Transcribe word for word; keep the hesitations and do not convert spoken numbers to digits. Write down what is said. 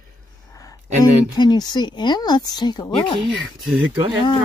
And, and then, can you see in? Let's take a look. You can't. Go ahead.